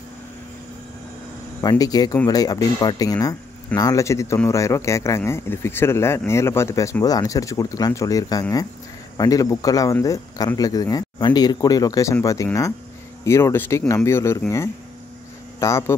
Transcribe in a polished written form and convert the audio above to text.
வண்டி கேட்கும் விலை அப்படின்னு பார்த்தீங்கன்னா 4,90,000 ரூபா கேட்குறாங்க. இது ஃபிக்ஸடு இல்லை, நேரில் பார்த்து பேசும்போது அனுசரித்து கொடுத்துக்கலான்னு சொல்லியிருக்காங்க. வண்டியில் புக்கெல்லாம் வந்து கரண்ட்டில் இருக்குதுங்க. வண்டி இருக்கக்கூடிய லொக்கேஷன் பார்த்தீங்கன்னா ஈரோடு டிஸ்ட்ரிக் நம்பியூரில் இருக்குங்க. டாப்பு.